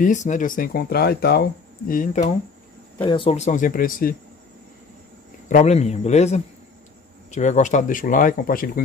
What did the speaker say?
Difícil, né, de você encontrar e tal. E então, tá aí a soluçãozinha para esse probleminha, beleza? Se tiver gostado, deixa o like, compartilhe com os